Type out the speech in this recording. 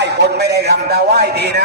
คนไม่ได้รำถวายทีนะ